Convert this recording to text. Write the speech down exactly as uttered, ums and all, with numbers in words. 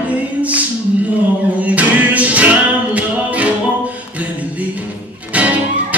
Been so long, this time love won't let me leave.